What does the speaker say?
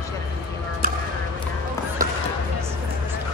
She had an inhaler over there earlier.